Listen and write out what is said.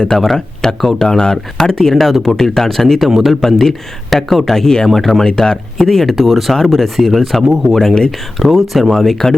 தவறால் duck out ஆனார். அடுத்து இரண்டாவது போட்டியில் தான் சந்தித்த முதல் பந்தில் டக் அவுட் ஆகி ஏமாற்றம் அளித்தார். இதையடுத்து ஒரு சார்பு ரசிகர்கள் சமூக ஊடகங்களில் ரோஹித் சர்மாவை கடும்